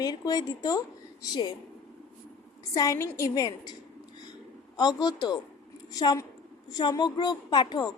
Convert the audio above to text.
বের করে দিত সে। সাইনিং ইভেন্ট অগত সমগ্র পাঠক।